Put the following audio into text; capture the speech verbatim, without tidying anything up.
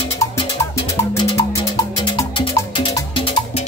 (no speech)